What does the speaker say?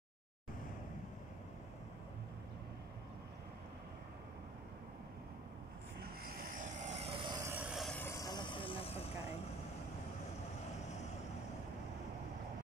Hanap sila ng pagkain.